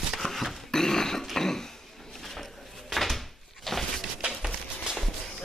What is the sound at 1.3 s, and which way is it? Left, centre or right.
Throat clearing, centre.